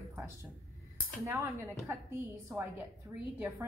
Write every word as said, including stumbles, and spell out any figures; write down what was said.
Question. So now I'm gonna cut these so I get three different.